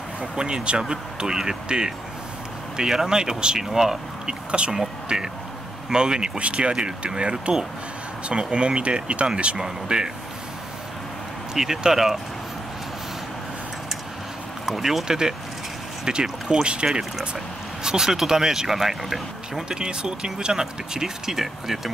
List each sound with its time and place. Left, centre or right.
0.2 s speech: right
4.5 s speech: right
4.7 s speech: centre
11.5 s speech: centre
14.7 s speech: centre
19.7 s speech: right